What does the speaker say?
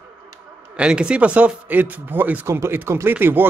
And you can see by yourself, it completely works.